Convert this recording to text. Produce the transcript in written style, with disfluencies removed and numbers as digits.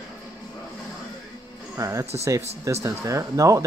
Alright, that's a safe distance there. No,